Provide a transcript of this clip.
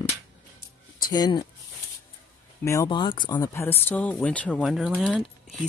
Tin mailbox on the pedestal, Winter Wonderland. He